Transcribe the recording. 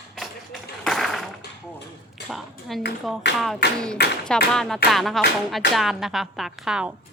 ค่ะ อันนี้ก็ข้าวที่ชาวบ้านมาตากนะคะ ของอาจารย์นะคะ ตากข้าว